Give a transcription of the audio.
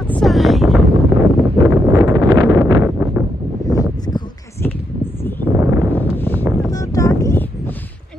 Outside. It's cool, Cassie. See? The little doggy. And